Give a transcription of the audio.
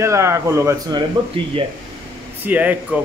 La collocazione delle bottiglie, sia ecco.